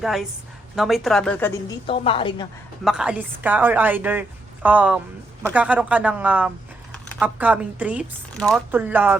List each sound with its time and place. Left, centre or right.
0.0 s a woman's voice: centre
2.8 s speech: centre
6.9 s a sound: centre
7.3 s speech: centre